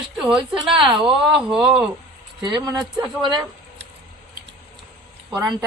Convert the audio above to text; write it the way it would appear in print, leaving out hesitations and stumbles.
হয়েছে না, ও হো, সে মনে হচ্ছে একেবারে পরানটা।